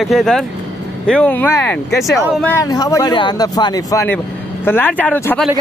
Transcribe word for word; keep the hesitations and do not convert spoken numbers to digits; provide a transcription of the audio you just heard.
देखिए इधर you man कैसे हो? Man, how are you? बढ़िया, अंदर फनी फनी। तो लाइट चार्ज छाता लेके।